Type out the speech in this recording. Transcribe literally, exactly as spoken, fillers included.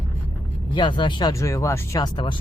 Я заощаджую ваш час та ваше.